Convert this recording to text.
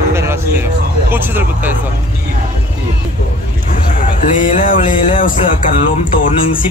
판매를 하시네요. 꼬치들부터 해서. ເລແລ້ວ ເລແລ້ວ ເສື້ອກັນລົມໂຕໜຶ່ງ